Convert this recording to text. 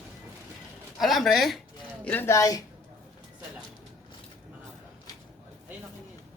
Alambre? Ilan, day? Isa lang. Mahaba. Ayun, akin yun.